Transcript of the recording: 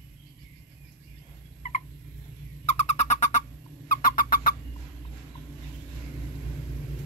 (no speech)